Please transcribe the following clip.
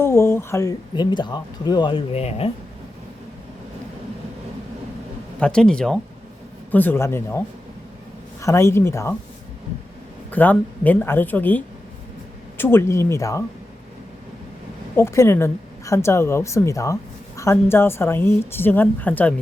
두려워할 외입니다. 두려워할 외. 바전이죠. 분석을 하면요. 하나 1입니다. 그 다음 맨 아래쪽이 죽을 인입니다. 옥편에는 한자가 없습니다. 한자 사랑이 지정한 한자입니다.